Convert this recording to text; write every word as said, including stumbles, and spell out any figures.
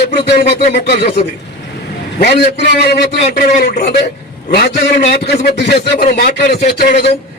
చెప్పిన దేవుడు మాత్రం మొక్కాల్సి వస్తుంది. వాళ్ళు చెప్పిన వాళ్ళు మాత్రం అంటారు, వాళ్ళు ఉంటారు. అంటే రాజ్యాంగంలో ఆర్టికల్స్ తీసేస్తే మనం మాట్లాడే స్వేచ్ఛ ఉండదు.